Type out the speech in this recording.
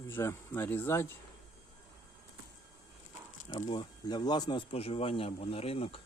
Вже нарізати або для власного споживання, або на ринок.